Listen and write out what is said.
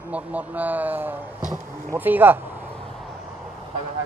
Một phi cơ.